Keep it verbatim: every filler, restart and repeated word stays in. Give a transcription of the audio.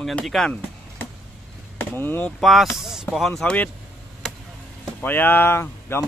Menggantikan mengupas pohon sawit supaya gampang.